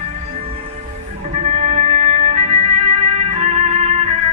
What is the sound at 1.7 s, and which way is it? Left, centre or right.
Music, centre.